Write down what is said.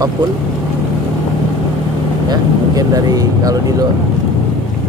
Apapun ya, mungkin dari kalau di